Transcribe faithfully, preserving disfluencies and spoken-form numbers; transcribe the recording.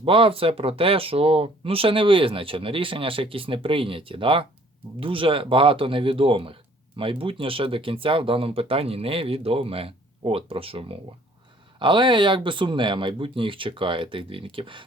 Бав це про те, що, ну, ще не визначено, рішення ще якісь не прийняті, да? Дуже багато невідомих. Майбутнє ще до кінця в даному питанні невідоме. От про що мова. Але якби сумне майбутнє їх чекає, тих двійників.